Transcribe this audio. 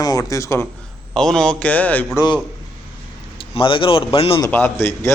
ఒకటి తీసుకోవాలి. అవును, ఓకే. ఇప్పుడు మా దగ్గర ఒకటి బండి ఉంది పాతది.